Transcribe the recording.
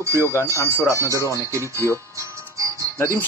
প্রিয় গান, I am sure আপনাদেরও অনেকেরই প্রিয়। নাদিম।